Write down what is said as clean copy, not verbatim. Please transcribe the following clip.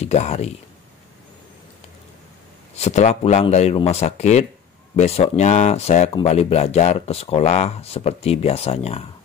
3 hari. Setelah pulang dari rumah sakit, besoknya saya kembali belajar ke sekolah seperti biasanya.